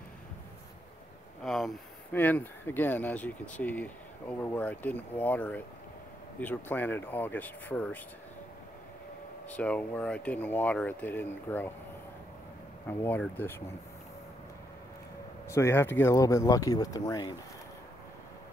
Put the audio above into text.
And again, as you can see, over where I didn't water it, these were planted August 1st. So where I didn't water it, they didn't grow. I watered this one. So you have to get a little bit lucky with the rain.